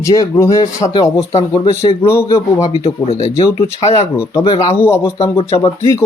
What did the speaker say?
যে গ্রহের সাথে অবস্থান করবে সেই গ্রহকেও প্রভাবিত করে দেয়, যেহেতু ছায়া গ্রহ। তবে রাহু অবস্থান করছে আবার ত্রিকোণ।